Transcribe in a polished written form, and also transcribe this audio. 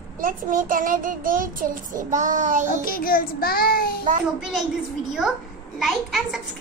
Let's meet another day, Chelsea. Bye. Okay girls, bye. Bye. I hope you like this video. Like and subscribe.